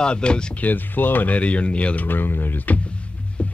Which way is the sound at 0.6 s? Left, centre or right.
Left.